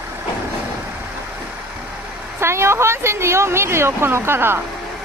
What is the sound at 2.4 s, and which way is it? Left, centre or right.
Speech, right.